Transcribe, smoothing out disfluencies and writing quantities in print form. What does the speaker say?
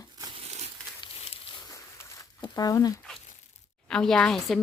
กระเป๋าน่ะ เอายาให้